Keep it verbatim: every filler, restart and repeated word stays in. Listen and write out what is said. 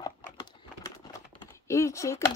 Each you could.